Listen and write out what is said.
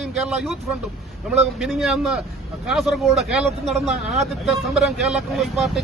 Kerala youth ഫ്രണ്ടും നമ്മൾ മിനിങ്ങാന്ന് കാസർഗോഡ് കേരളത്തിൽ നടന്ന ആദ്യത്തെ സമരം കേരള കോൺഗ്രസ് പാർട്ടി.